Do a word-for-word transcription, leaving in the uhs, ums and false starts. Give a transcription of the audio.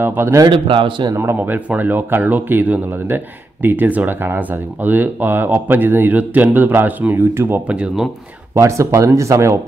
പതിനേഴ് പ്രാവശ്യം നമ്മുടെ mobile phone lock unlock ചെയ്തു എന്നുള്ളതിന്റെ ഡീറ്റെയിൽസ് ഇവിടെ കാണാൻ സാധിക്കും. അത് ഓപ്പൺ ചെയ്ത് ഇരുപത്തി ഒൻപത് പ്രാവശ്യം യൂട്യൂബ് ഓപ്പൺ ചെയ്തെന്നും വാട്സപ്പ് പതിനഞ്ച് സമയം.